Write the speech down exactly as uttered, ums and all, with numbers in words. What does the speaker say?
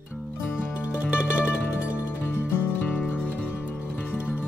(no speech)